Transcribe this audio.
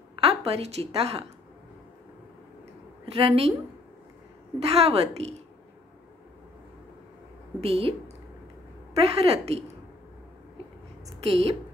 अपरिचितः। Running धावति। Beat प्रहरति। Escape.